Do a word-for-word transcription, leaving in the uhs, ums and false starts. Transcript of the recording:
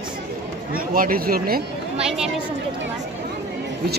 What is your name? My name is Sanket Kumar. Which